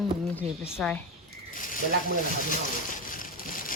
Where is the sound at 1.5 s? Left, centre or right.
Left.